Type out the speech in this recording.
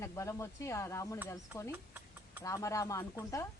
బలం వచ్చి ఆ రాముని తలుసుకొని రామరామ అనుకుంటా.